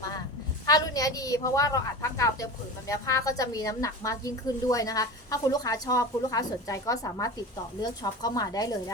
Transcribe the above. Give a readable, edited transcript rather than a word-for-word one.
มากผ้ารุ่นนี้ดีเพราะว่าเราอัดผ้ากาวเต็มผืนแบบนี้ผ้าก็จะมีน้ำหนักมากยิ่งขึ้นด้วยนะคะ ถ้าคุณลูกค้าชอบคุณลูกค้าสนใจก็สามารถติดต่อเลือกช็อปเข้ามาได้เลยนะ